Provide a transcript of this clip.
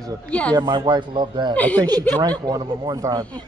Yes. Yeah, my wife loved that. I think she drank one of them one time.